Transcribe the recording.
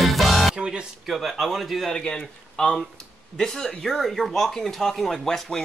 Can we just go back? I want to do that again. This is you're walking and talking like West Wing.